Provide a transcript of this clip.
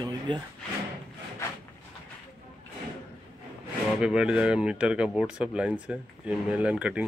हो गया, वहाँ पे बैठ जाएगा मीटर का बोर्ड सब लाइन से। ये main line cutting.